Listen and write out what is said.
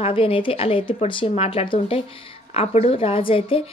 కావ్యనైతే అలా ఎత్తి పొడిచి మాట్లాడుతూ ఉంటే అప్పుడు రాజు అయితే.